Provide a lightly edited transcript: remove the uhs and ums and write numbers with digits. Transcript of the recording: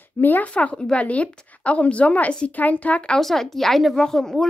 Mehrfach überlebt. Auch im Sommer ist sie kein Tag außer die eine Woche im Urlaub.